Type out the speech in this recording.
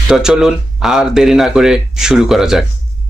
তো চলুন আর দেরি না করে শুরু করা যাক।